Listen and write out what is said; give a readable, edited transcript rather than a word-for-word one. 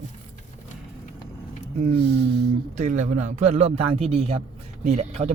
ตื่นเลยพี่น้องเพื่อนร่วมทางที่ดีครับ นี่แหละเขาจะ